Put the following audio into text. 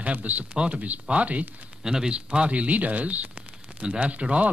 Have the support of his party and of his party leaders. And after all,